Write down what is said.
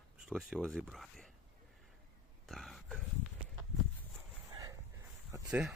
Прийшлося його зібрати. Так. А це